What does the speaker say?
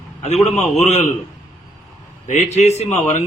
అది కూడా మా ఓరుగల్లులో. దయచేసి మా వరంగల్.